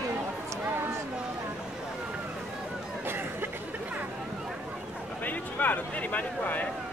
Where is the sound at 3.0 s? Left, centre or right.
Right.